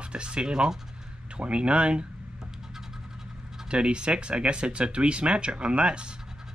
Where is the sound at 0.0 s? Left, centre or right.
Right.